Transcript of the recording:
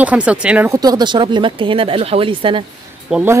95. أنا كنت واخده شراب لمكة هنا بقاله حوالي سنة، والله.